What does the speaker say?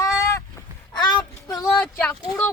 આ પેલો ચાકુડો.